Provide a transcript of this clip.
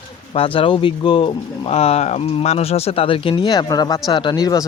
বা যারা অভিজ্ঞ মানুষ আছে তাদেরকে নিয়ে আপনারা বাচ্চাটা নির্বাচন।